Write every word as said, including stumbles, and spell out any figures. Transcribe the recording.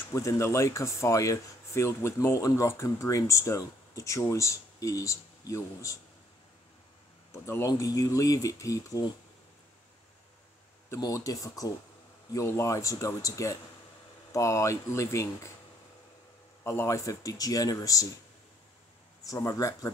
within the lake of fire filled with molten rock and brimstone. The choice is yours. But the longer you leave it, people, the more difficult your lives are going to get by living a life of degeneracy from a reprobate.